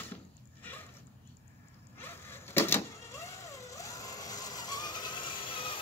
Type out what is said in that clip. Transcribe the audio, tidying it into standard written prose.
(no speech)